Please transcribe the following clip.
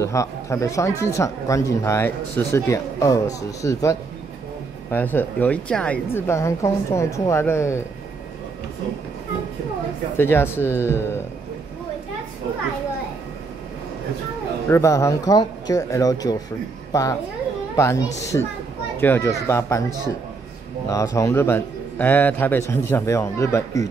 号，台北双机场观景台14点24分，还是有一架日本航空终于出来了。这架是日本航空 JL98班次，JL98班次，然后从日本台北双机场飞往日本羽。